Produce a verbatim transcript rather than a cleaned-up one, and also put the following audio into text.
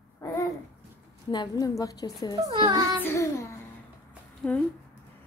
Nə bilim, bax gör sevəsən. Hı?